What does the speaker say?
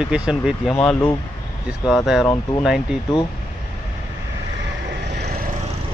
With Yamaha lube जिसका आता है अराउंड 292।